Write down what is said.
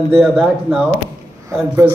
And they are back now and present.